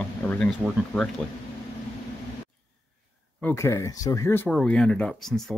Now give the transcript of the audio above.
Everything's working correctly. Okay, so here's where we ended up since the